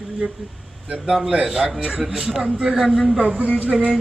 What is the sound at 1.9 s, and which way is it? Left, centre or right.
Speech, centre.